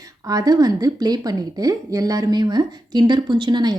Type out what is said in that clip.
அதை வந்து ப்ளே பண்ணிக்கிட்டு எல்லாருமே கிண்டர் புஞ்சுன்னா நான்.